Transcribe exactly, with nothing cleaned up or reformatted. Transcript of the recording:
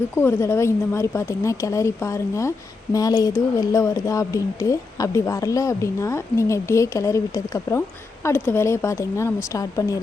இதுக்கு ஒரு தடவை இந்த மாதிரி பார்த்திங்கன்னா கிளறி பாருங்கள், மேலே எதுவும் வெளில வருதா அப்படின்ட்டு. அப்படி வரல அப்படின்னா நீங்கள் இப்படியே கிளறி விட்டதுக்கப்புறம் அடுத்த வேலையை பார்த்திங்கன்னா நம்ம ஸ்டார்ட் பண்ணிடலாம்.